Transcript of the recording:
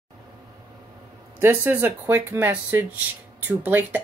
This is a quick message to Blake the